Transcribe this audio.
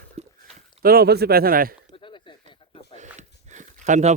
ตกลงเพิ่นสิไปทางไหน ไปทางไหนใส่ คันถ้า